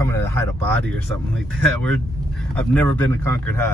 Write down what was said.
Coming to hide a body or something like that. I've never been to Concord High.